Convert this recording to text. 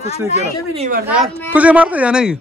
कुछ नहीं कह रहा। मुझे भी नहीं मारता। तुझे मारता या नहीं?